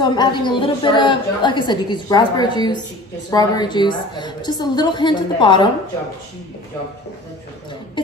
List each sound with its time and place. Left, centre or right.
0.0 s a woman's voice: centre